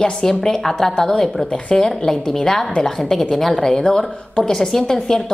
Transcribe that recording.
Siempre ha tratado de proteger la intimidad de la gente que tiene alrededor porque se siente en cierto